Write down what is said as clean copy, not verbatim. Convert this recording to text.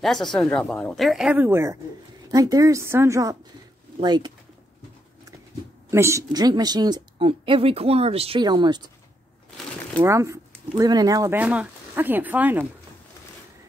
That's a Sundrop bottle. They're everywhere. Like, there's Sundrop, like, drink machines on every corner of the street almost. Where I'm living in Alabama, I can't find them.